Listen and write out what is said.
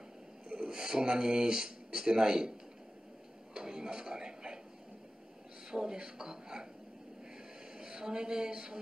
そんなにしてないと言いますかね。はい。そうですか。はい。それで。